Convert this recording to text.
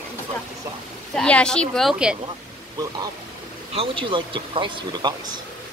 Yeah, she broke it. We'll add. How would you like to price your device?